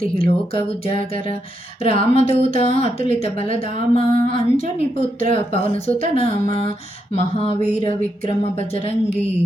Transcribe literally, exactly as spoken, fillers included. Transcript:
లోక ఉజాగర. రామదూత అతులిత బలధామ, అంజని పుత్ర పవనసుత నామ, మహావీర విక్రమ బజరంగి.